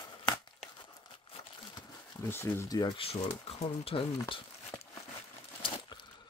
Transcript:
This is the actual content.